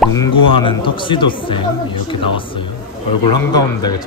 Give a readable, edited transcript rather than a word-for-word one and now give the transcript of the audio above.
농구하는 턱시도쌤 이렇게 나왔어요. 얼굴 한가운데.